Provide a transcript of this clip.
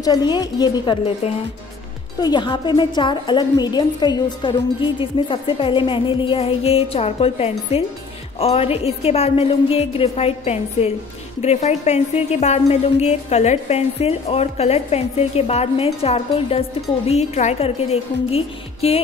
चलिए ये भी कर लेते हैं। तो यहाँ पे मैं चार अलग मीडियम्स का यूज़ करूँगी, जिसमें सबसे पहले मैंने लिया है ये चारकोल पेंसिल और इसके बाद मैं लूँगी एक graphite pencil. Graphite pencil के बाद मैं लूँगी एक कलर्ड पेंसिल और कलर्ड पेंसिल के बाद मैं चारकोल डस्ट को भी ट्राई करके देखूँगी कि